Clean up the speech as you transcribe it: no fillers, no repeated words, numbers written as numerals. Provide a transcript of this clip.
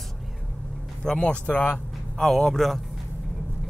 Para mostrar a obra.